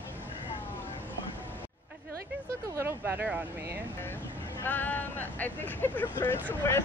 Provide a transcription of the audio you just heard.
I feel like these look a little better on me. I think I prefer to wear